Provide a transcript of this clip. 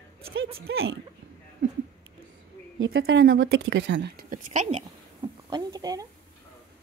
近い近い。床から登ってきてくれたんだ。ちょっと近いんだよ。ここにいてくれる？